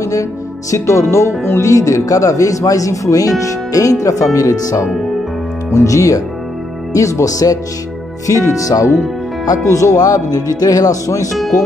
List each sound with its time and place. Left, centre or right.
0.0 s speech: left
8.3 s speech: left